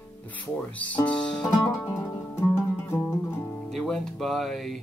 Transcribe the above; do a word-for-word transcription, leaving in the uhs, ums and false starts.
The forest. They went by.